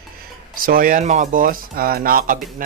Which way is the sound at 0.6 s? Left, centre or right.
Right.